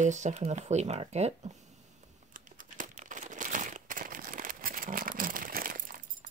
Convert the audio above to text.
Stuff from the flea market.